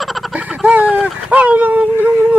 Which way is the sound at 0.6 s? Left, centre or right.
Right.